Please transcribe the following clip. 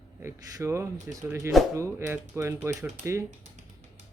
146 into 1.65।